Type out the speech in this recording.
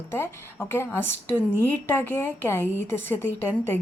Okay, ಅಷ್ಟು ನೀಟಾಗೆ ಈ ಸತಿ 10th.